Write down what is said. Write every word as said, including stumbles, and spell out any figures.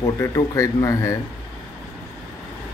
Potato खरीदना है।